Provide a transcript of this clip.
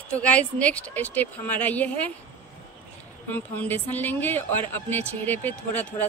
तो guys next step हमारा ये है, हम फाउंडेशन लेंगे और अपने चेहरे पे थोड़ा थोड़ा।